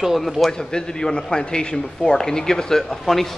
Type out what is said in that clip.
And the boys have visited you on the plantation before. Can you give us a funny